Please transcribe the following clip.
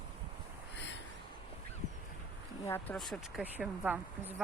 Ja troszeczkę się z